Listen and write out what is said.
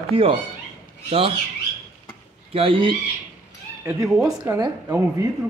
Aqui, ó, tá? Que aí é de rosca, né? É um vidro.